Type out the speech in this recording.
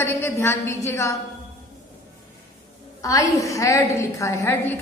करेंगे, ध्यान दीजिएगा। I had लिखा है, हैड लिखा।